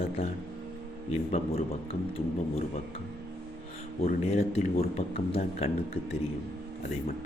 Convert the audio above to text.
தான் இன்பம் ஒரு பக்கம், துன்பம் ஒரு பக்கம். ஒரு நேரத்தில் ஒரு பக்கம்தான் கண்ணுக்கு தெரியும். அதை மட்டும்.